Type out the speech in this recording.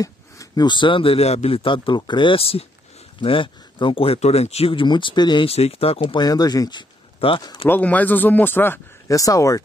Nilsandro, ele é habilitado pelo Cresce, né? Então, um corretor antigo de muita experiência aí que está acompanhando a gente, tá? Logo mais nós vamos mostrar essa horta.